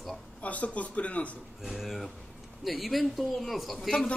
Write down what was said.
か？明日コスプレなんですよ。へえ。ね、イベントなんですか？多分。